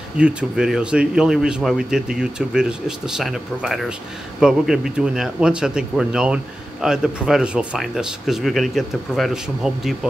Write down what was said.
YouTube videos. The only reason why we did the YouTube videos is to sign up providers, but we're going to be doing that once I think we're known. The providers will find us because we're going to get the providers from Home Depot.